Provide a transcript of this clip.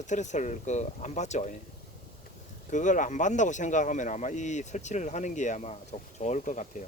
스트레스를 안 받죠. 그걸 안 받는다고 생각하면 아마 이 설치를 하는 게 아마 좋을 것 같아요.